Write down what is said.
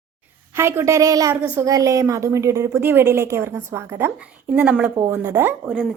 Hi കൂട്ടുകാരെ, എല്ലാവർക്കും സുഖമല്ലേ? മാധു മീഡിയയുടെ ഒരു പുതിയ വീഡിയോയിലേക്ക് ഏവർക്കും സ്വാഗതം. ഇന്ന് നമ്മൾ പോകുന്നത് ഒരു